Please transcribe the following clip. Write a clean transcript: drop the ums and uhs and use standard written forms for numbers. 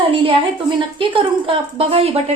झालेली आहे. तुम्ही नक्की करून बघा ही बटाटे.